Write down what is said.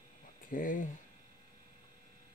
Okay.